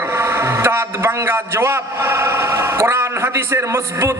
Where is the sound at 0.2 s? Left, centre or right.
Right.